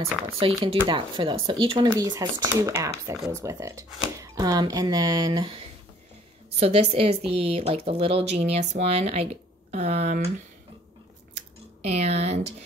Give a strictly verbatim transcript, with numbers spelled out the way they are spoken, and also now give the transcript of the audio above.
And so forth. So you can do that for those. So each one of these has two apps that goes with it. Um, and then, so this is the, like the Little Genius one. I, um, and